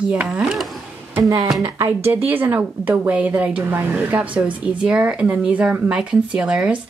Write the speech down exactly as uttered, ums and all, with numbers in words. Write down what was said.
Yeah. And then I did these in a, the way that I do my makeup, so it was easier. And then these are my concealers.